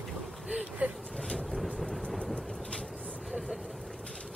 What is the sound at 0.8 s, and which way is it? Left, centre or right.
Vehicle, right.